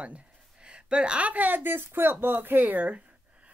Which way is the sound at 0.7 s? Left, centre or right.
Right.